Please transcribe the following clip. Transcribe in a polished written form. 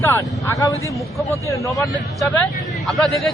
আগামী দিন মুখ্যমন্ত্রী নবান্ন হিসাবে আমরা দেখে।